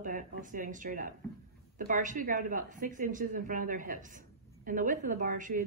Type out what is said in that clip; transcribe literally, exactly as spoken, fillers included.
Bent while standing straight up. The bar should be grabbed about six inches in front of their hips, and the width of the bar should be